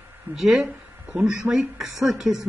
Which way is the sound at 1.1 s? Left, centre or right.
Right.